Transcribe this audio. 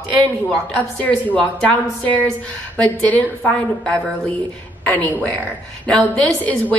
In, he walked upstairs, he walked downstairs, but didn't find Beverly anywhere. Now this is way